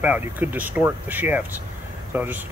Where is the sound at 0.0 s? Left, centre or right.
Centre.